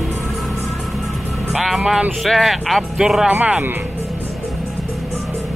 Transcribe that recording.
Taman Syekh Abdurrahman.